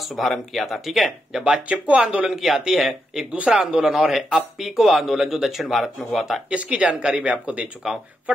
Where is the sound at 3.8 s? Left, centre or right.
Right.